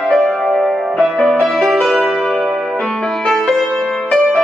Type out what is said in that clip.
(no speech)